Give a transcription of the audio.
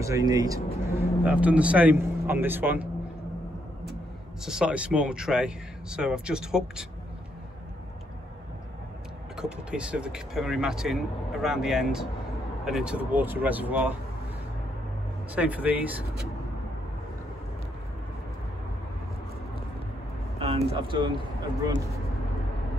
They need. I've done the same on this one. It's a slightly smaller tray, so I've just hooked a couple of pieces of the capillary matting around the end and into the water reservoir. Same for these. And I've done a run.